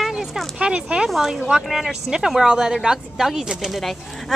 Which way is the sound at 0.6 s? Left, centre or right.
Right.